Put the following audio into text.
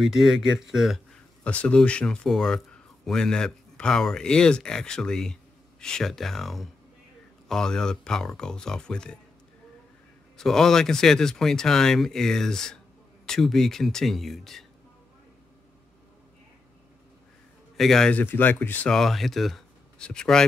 We did get a solution for when that power is actually shut down, all the other power goes off with it. So all I can say at this point in time is to be continued. Hey guys, if you like what you saw, hit the subscribe.